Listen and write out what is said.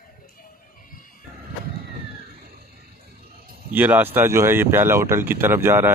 ये रास्ता जो है ये प्याला होटल की तरफ जा रहा है।